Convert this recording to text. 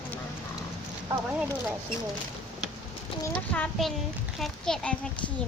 นะคะ ออกมาให้ดูหน่อยชิ้นหนึ่ง อันนี้นะคะเป็นแพ็กเกจไอศครีม